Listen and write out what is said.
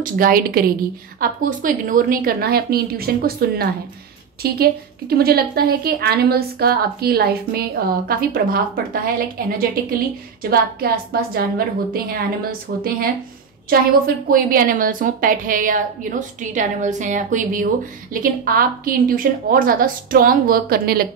Guide करेगी। आपको उसको इग्नोर नहीं करना है, अपनी इंट्यूशन को सुनना है, ठीक है। क्योंकि मुझे लगता है कि एनिमल्स का आपकी लाइफ में काफ़ी प्रभाव पड़ता है, लाइक एनर्जेटिकली जब आपके आसपास जानवर होते हैं, एनिमल्स होते हैं, चाहे वो फिर कोई भी एनिमल्स हों, पेट है या स्ट्रीट एनिमल्स हैं या कोई भी हो, लेकिन आपकी इंट्यूशन और ज़्यादा स्ट्रॉन्ग वर्क करने लगती।